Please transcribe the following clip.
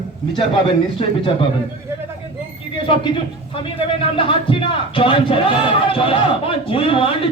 বিচার পাবেন, নিশ্চয়ই বিচার পাবেন। যদি ভেবে থাকেন ধমকি দিয়ে সবকিছু থামিয়ে দেবেন, আমরা হাঁটছি না। চলেন স্যার, চলেন, চলেন। We want.